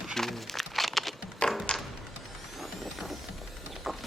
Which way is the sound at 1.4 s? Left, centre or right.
Left.